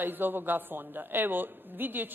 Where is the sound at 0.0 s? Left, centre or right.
Right.